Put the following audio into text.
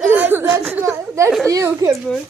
That's you, Kimber.